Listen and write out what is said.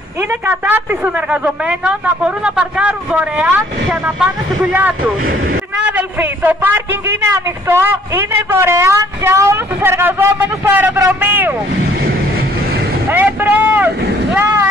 Είναι κατάκτηση των εργαζομένων να μπορούν να παρκάρουν δωρεάν για να πάνε στη δουλειά τους. Συνάδελφοι, το πάρκινγκ είναι ανοιχτό, είναι δωρεάν για όλους τους εργαζόμενους του αεροδρομίου. Εμπρός!